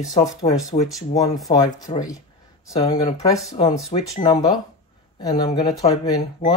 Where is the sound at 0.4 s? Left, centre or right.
Centre.